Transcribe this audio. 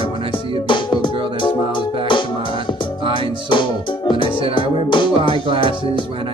When I see a beautiful girl that smiles back to my eye and soul. When I said I wear blue eyeglasses when I